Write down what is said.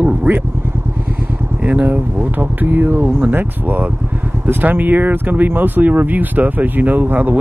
Rip. And we'll talk to you on the next vlog. This time of year, it's going to be mostly review stuff, as you know how the